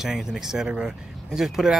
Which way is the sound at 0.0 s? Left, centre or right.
Centre.